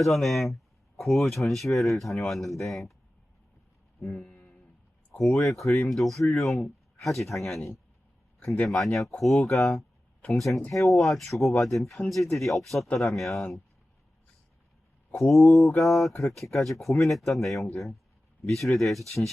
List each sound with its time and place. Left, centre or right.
0.0 s speech: centre
4.0 s speech: centre
4.3 s a sound: centre
5.1 s speech: centre
15.1 s speech: centre